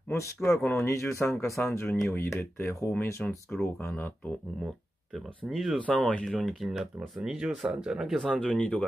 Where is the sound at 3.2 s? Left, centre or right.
Centre.